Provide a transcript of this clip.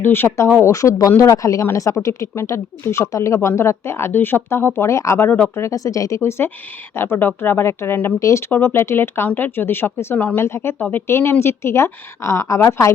2 সপ্তাহ ওষুধ বন্ধ রাখার লিগা, মানে সাপোর্টিভ ট্রিটমেন্টটা 2 সপ্তাহের লিগা বন্ধ রাখতে। আর 2 সপ্তাহ পরে আবারও ডক্টরের কাছে যাইতে কইছে। তারপর ডক্টর আবার একটা র্যান্ডাম টেস্ট করবো প্লেটিলেট কাউন্টের, যদি সব কিছু নর্মাল থাকে তবে 10 mg থেকে আবার 5।